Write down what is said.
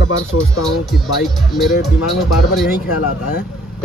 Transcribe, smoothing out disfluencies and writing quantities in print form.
बार सोचता हूँ कि बाइक, मेरे दिमाग में बार बार यही ख्याल आता है।